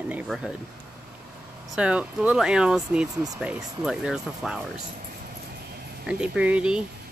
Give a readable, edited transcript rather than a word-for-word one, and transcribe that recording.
Neighborhood. So the little animals need some space. Look, there's the flowers. Aren't they pretty?